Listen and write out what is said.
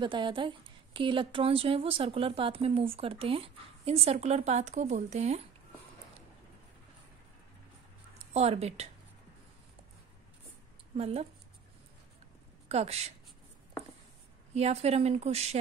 बताया था कि इलेक्ट्रॉन्स जो हैं वो सर्कुलर पाथ में मूव करते हैं। In circular path को बोलते हैं ऑर्बिट, मतलब कक्ष, या फिर हम इनको